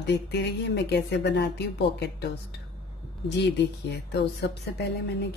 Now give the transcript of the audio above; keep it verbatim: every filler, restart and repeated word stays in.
देखते रहिए मैं कैसे बनाती हूँ पॉकेट टोस्ट। जी देखिए, तो सबसे पहले मैंने।